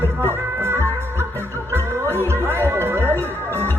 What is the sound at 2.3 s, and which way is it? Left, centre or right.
Music, right.